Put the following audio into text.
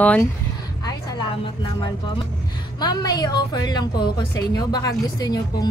Ay, salamat naman po. Ma'am, may offer lang po ako sa inyo. Baka gusto niyo pong